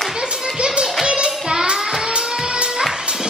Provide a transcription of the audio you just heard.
手拍子の準備いいですか？